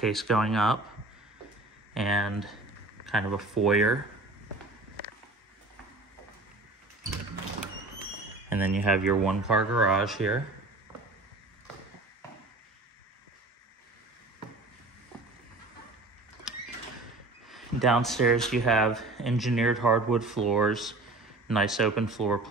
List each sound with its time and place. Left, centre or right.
0.0 s speech: centre
2.0 s speech: centre
8.5 s speech: centre
17.5 s speech: centre